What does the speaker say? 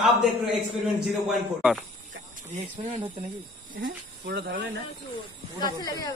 आप देख रहे हो एक्सपेरिमेंट 0.4। এক্সপেরিমেন্ট হচ্ছে নাকি? পুরো ধরলে না।